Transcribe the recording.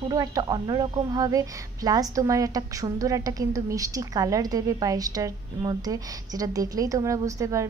পুরো একটা অন্যরকম হবে, প্লাস তোমার একটা সুন্দর একটা কিন্তু মিষ্টি কালার দেবে পায়েসটার মধ্যে, যেটা দেখলেই তোমরা বুঝতে পারবে।